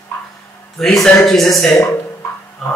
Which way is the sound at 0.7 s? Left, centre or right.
Centre.